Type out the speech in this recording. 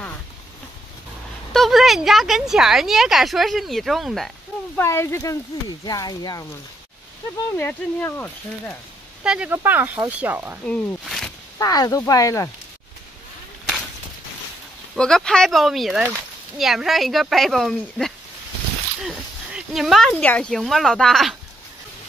都不在你家跟前儿，你也敢说是你种的？这不掰就跟自己家一样吗？这苞米还真挺好吃的，但这个棒好小啊。嗯，大的都掰了。我个拍苞米的，撵不上一个掰苞米的。你慢点行吗，老大？